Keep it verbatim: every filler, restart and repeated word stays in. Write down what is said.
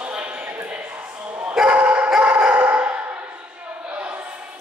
Like, so long.